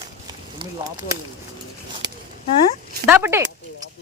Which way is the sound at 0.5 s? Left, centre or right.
Centre.